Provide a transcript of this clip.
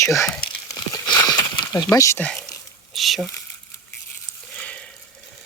Ось бачите, що?